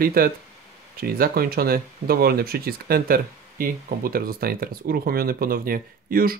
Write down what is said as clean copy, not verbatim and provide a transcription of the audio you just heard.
Completed, czyli zakończony, dowolny przycisk Enter i komputer zostanie teraz uruchomiony ponownie już.